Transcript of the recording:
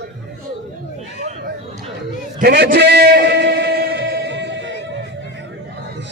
توجہ۔